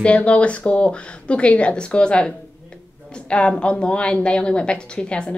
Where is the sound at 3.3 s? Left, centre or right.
Left.